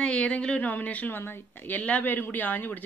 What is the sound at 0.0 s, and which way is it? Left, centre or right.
A woman's voice, centre.